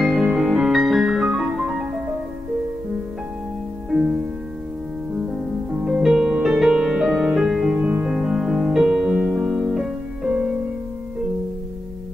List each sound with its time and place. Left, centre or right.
0.0 s music: centre
5.1 s music: centre
6.0 s music: centre